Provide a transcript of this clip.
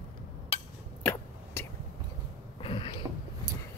God damn it.